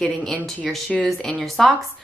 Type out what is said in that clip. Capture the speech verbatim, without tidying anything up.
getting into your shoes and your socks.